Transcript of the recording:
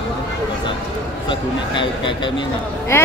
សិស្សគ្រូអ្នកកែវកែវកែវនាង។